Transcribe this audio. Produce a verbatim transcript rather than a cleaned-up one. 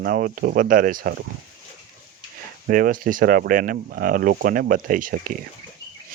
બનાવો તો વધારે સારું, વ્યવસ્થિત સર આપણે એને લોકોને બતાવી શકીએ.